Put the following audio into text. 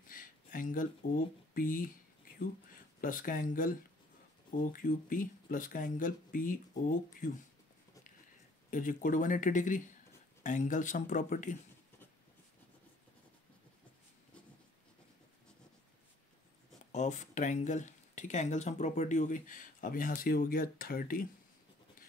Angle OPQ plus का angle OQP plus का angle POQ is equal to 180 degree. Angle sum property of triangle, ठीक है, angle sum property हो गई। अब यहाँ से हो गया 30।